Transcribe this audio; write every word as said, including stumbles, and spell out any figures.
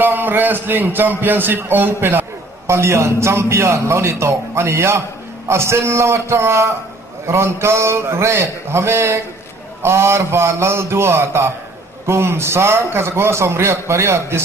Wrestling Championship Open palian champion lo ni to ani ya asen lawatanga ronkal red hamek ar van lal dua ta kum sang khazakwa somriat pariat.